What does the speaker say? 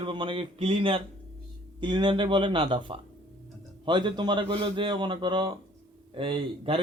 মানে ক্লিনার, ক্লিনারে বলে নাদাফা। হয়তো তোমার কইলো যে মনে করো এই গাড়ি।